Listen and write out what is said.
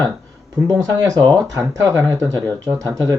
분봉상에서 단타가 가능했던 자리였죠. 단타 자리.